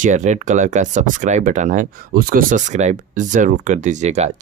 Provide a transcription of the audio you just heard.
Red colour का subscribe button है उसको सब्सक्राइब ज़रूर कर दीजिएगा।